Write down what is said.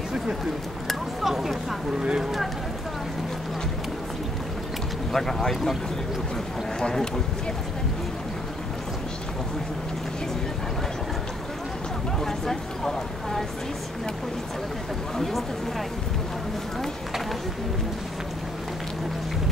Tak na hájí tam. Здесь находится вот это вот место в Праге, которое называют Пражский.